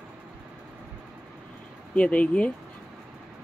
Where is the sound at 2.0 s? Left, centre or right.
Centre.